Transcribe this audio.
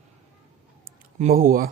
Mahuva.